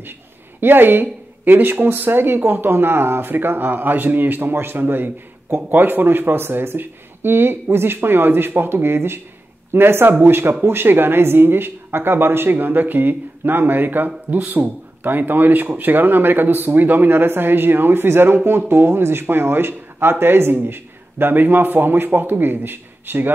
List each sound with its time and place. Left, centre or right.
0.6 s speech: right